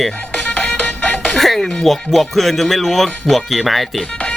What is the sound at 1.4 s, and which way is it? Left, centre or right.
Speech, centre.